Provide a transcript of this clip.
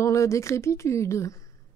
Dans la décrépitude.